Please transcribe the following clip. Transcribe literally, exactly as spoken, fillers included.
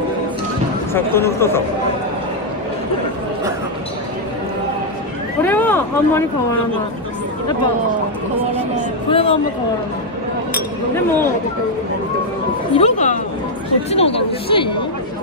シャフトの太さ。これはあんまり変わらない。やっぱ変わらない。これはあんま変わらない。でも色がこっちの方が薄い。